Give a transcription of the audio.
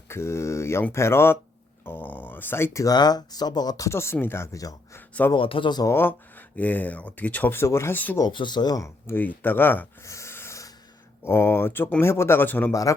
그 영패럿 사이트가 서버가 터졌습니다. 그죠? 서버가 터져서 예, 어떻게 접속을 할 수가 없었어요. 있다가 조금 해보다가 저는.